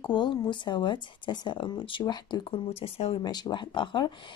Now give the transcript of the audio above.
Equal مساواة، شي واحد يكون متساوي مع شي واحد آخر.